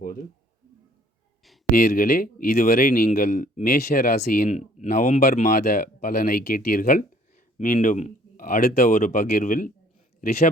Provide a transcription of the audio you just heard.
போது. நேயர்களே, இதுவரை நீங்கள் மேஷ ராசியின் நவம்பர் மாத பலனை கேட்டீர்கள். மீண்டும் அடுத்த ஒரு பகிர்வில் ரிஷப.